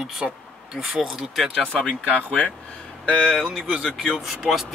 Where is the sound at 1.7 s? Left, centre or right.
Left.